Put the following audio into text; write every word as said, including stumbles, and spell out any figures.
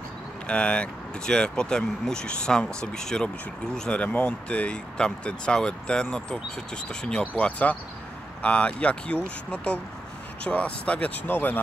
e, gdzie potem musisz sam osobiście robić różne remonty i tam ten cały ten, no to przecież to się nie opłaca. A jak już, no to trzeba stawiać nowe na